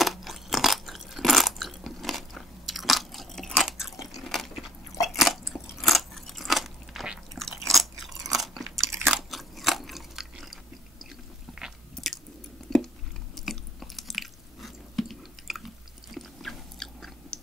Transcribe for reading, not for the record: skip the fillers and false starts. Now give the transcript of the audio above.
(no speech)